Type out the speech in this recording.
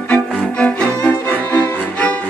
(no speech)